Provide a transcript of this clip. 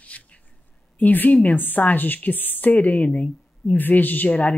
Envie mensagens que serenem em vez de gerarem